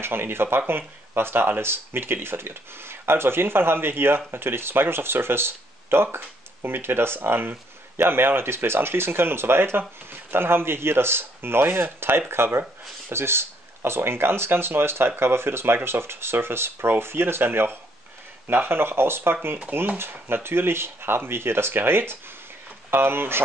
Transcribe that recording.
Reinschauen in die Verpackung, was da alles mitgeliefert wird. Also auf jeden Fall haben wir hier natürlich das Microsoft Surface Dock, womit wir das an mehrere Displays anschließen können und so weiter. Dann haben wir hier das neue Type Cover. Das ist also ein ganz, ganz neues Type Cover für das Microsoft Surface Pro 4. Das werden wir auch nachher noch auspacken. Und natürlich haben wir hier das Gerät. Schauen